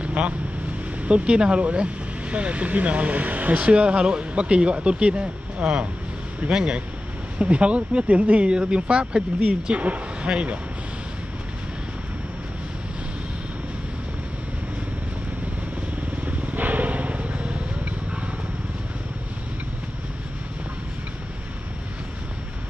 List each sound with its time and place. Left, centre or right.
0.0 s vehicle: right
1.0 s speech: right
16.3 s vehicle: right